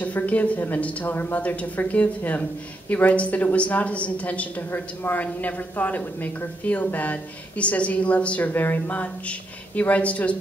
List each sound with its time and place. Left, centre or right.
0.0 s a woman's voice: centre